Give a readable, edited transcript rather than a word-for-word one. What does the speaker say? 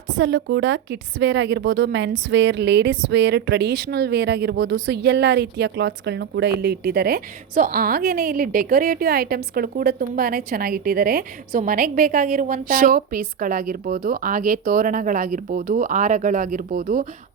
ಅಲ್ಲೂ ಕೂಡ kids wear ಆಗಿರ್ಬೋದು, men's wear, ladies wear, traditional wear ಆಗಿರ್ಬೋದು. ಸೊ ಎಲ್ಲ ರೀತಿಯ ಕ್ಲಾತ್ಸ್ಗಳನ್ನು ಕೂಡ ಇಲ್ಲಿ ಇಟ್ಟಿದ್ದಾರೆ. ಸೊ ಹಾಗೇನೆ ಇಲ್ಲಿ ಡೆಕೋರೇಟಿವ್ ಐಟಮ್ಸ್ಗಳು ಕೂಡ ತುಂಬಾನೇ ಚೆನ್ನಾಗಿಟ್ಟಿದ್ದಾರೆ. ಸೊ ಮನೆಗೆ ಬೇಕಾಗಿರುವಂಥ ಶೋ ಪೀಸ್ಗಳಾಗಿರ್ಬೋದು, ಹಾಗೆ ತೋರಣಗಳಾಗಿರ್ಬೋದು, ಹಾರಗಳಾಗಿರ್ಬೋದು.